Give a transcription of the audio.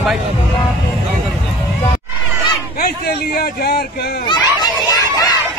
कैसे लिया झारखंड?